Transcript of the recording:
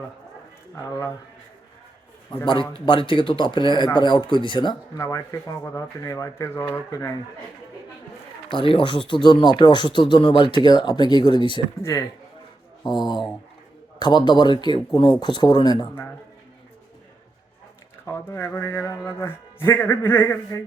আল্লাহ। আর বাড়ি থেকে তো আপনার একবারে আউট করে দিছে না? না, বাড়িতে কোনো কথা হচ্ছে নেই, বাড়িতে যোগাযোগ করে নাই। তার এই অসুস্থর জন্য, আপনার অসুস্থর জন্য বাড়ি থেকে আপনাকে কি করে দিছে? যে। ও, খাবার দাবারের কোনো খোঁজ খবরও নেয় না? না, খাওয়া দাওয়া এখন এখানে আল্লাহ যেখানে মিলে এখানে খাই।